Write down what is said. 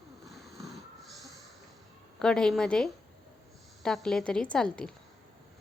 कढईमध्ये टाकले तरी चालतील.